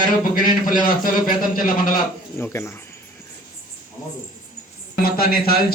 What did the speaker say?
బుగ్గినేనిపల్లి వాస్తవులు, బేతంచెర్ల మండలం. ఓకేనా? మొత్తాన్ని సాధించ.